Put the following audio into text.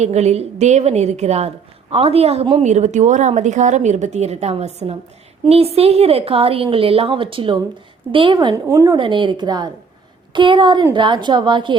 காரியங்களில் தேவன் இருக்கிறார். ஆதியாகமம் 21ஆம் அதிகாரம் 28ஆம் வசனம். நீ செய்கிற காரியங்கள் எல்லாவற்றிலும் தேவன் உன்னுடனே இருக்கிறார். கேராரின் ராஜாவாகிய